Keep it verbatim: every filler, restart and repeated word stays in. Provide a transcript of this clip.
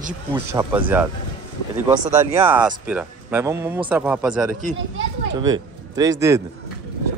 De push, rapaziada. Ele gosta da linha áspera. Mas vamos, vamos mostrar pra rapaziada aqui. Deixa eu ver. Três dedos. Deixa eu